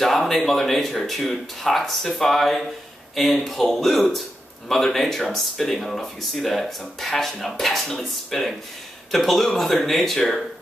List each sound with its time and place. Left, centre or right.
0.0 s speech: centre